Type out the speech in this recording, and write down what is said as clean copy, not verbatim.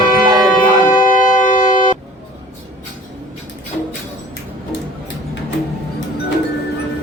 يا بلال.